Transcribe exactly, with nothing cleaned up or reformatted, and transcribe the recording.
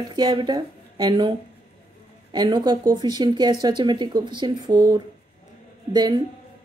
क्या है बेटा? N O. N O का कोफिशिएंट क्या है? Stoichiometric coefficient four. Then.